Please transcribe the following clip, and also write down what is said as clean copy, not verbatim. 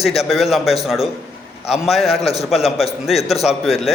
70,000 సంపాదిస్తున్నాడు, అమ్మాయి నాకు 1,00,000 రూపాయలు సంపాదిస్తుంది. ఇద్దరు సాఫ్ట్వేర్లే.